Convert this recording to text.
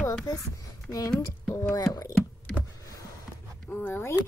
Lophis named Lily. Lily.